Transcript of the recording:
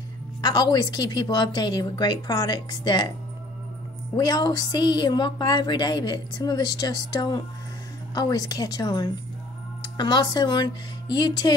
I always keep people updated with great products that we all see and walk by every day, but some of us just don't always catch on. I'm also on YouTube.